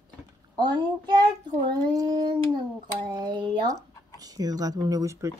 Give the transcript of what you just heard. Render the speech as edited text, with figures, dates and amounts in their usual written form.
언제 돌리는 거예요? 지우가 돌리고 싶을.